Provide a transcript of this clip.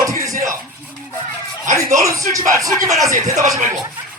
어떻게 되세요? 아니 너는 쓸기만 하세요. 대답하지 말고.